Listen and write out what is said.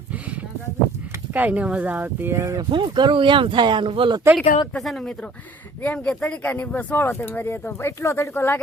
કાંઈ ન મજા આવતી. હવે શું કરવું એમ થાય આનું, બોલો. તડકા વખતે છે ને મિત્રો, એમ કે તડકાની બસ સોળો તે મરીએ તો એટલો તડકો લાગે.